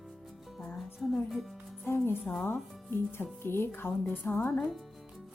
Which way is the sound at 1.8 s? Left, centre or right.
Left.